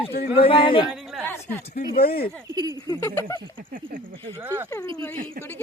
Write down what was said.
By.